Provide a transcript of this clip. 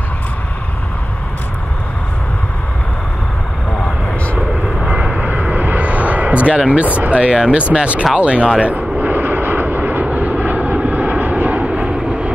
Oh, nice. It's got a mismatched cowling on it.